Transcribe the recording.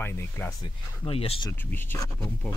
Fajnej klasy. No i jeszcze oczywiście pompowy.